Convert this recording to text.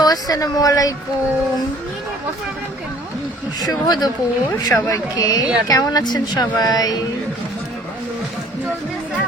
আসসালামু আলাইকুম, শুভ দুপুর সবাইকে। কেমন আছেন সবাই?